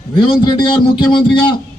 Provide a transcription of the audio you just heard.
రేవంత్ రెడ్డి గారు ముఖ్యమంత్రిగా.